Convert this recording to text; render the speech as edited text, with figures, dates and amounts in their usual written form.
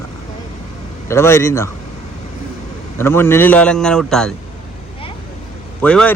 ഇവിടെ വരുന്നോ? എന്നിട്ട് മുന്നിലില്ലാതെ എങ്ങനെ വിട്ടാൽ പോയി.